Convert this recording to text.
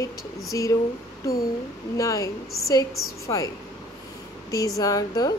802965. These are the